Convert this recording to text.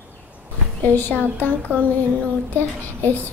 Le jardin communautaire est